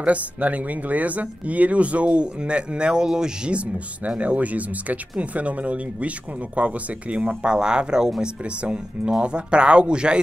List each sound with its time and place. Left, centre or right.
0.0 s speech: right
4.2 s speech: right